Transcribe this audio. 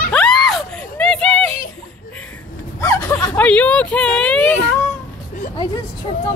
Ah! Nikki! Are you okay? I just tripped on